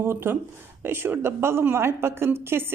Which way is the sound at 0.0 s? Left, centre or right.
Right.